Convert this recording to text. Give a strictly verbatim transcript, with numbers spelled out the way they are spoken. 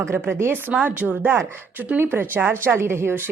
સમગ્ર પ્રદેશમાં જોરદાર ચૂંટણી પ્રચાર ચાલી રહ્યો છે.